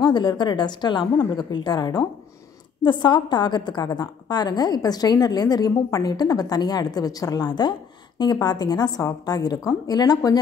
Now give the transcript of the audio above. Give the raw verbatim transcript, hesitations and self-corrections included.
அதில் இருக்கிற டஸ்ட் எல்லாமும் நம்மளுக்கு ஃபில்டர் ஆகிடும். இந்த சாஃப்ட் ஆகிறதுக்காக தான். பாருங்கள், இப்போ ஸ்ட்ரெயினர்லேருந்து ரிமூவ் பண்ணிவிட்டு நம்ம தனியாக எடுத்து வச்சிடலாம். இதை நீங்கள் பார்த்தீங்கன்னா சாஃப்டாக இருக்கும். இல்லைன்னா கொஞ்சம்.